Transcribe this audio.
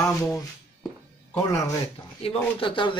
Vamos con la resta. Y vamos a tratar de